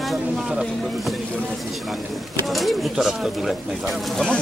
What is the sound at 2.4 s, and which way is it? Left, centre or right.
Speech, centre.